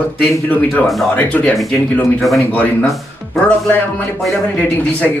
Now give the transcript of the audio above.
10 kilometre भनेर हरेकचोटि हामी 10 kilometre पनि गरिन्न। प्रडक्टलाई अब मैले पहिला पनि रेटिङ दिइसकेको।